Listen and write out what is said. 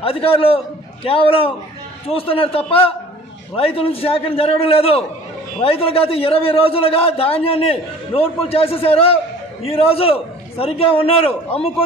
అధికారులు కేవలం చూస్తున్నారు తప్ప రైతుల నుంచి సేకరణ జరగడం లేదు. రైతులు గత 20 రోజులుగా ధాన్యాన్ని నూర్పులు చేసేశారు. ఈరోజు సరిగ్గా ఉన్నారు. అమ్ముకు.